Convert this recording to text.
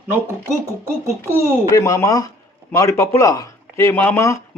No కుక్కు కుక్కు కుక్కు. రే మామా మాడి పప్పులా, ఏ మామా.